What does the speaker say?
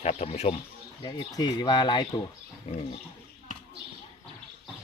ครับท่านผู้ชม เดี๋ยว FC สิว่าหลายตัว อืม